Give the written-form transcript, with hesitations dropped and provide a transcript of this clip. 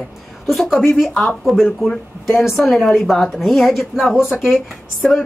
दोस्तों कभी भी आपको बिल्कुल टेंशन लेने वाली बात नहीं है, जितना हो सके सिविल।